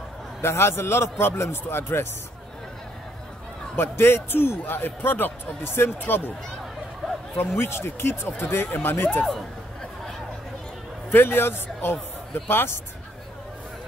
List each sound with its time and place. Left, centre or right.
0.4 s a man's voice: left
3.7 s a man's voice: left
7.3 s a man's voice: left
11.1 s a man's voice: left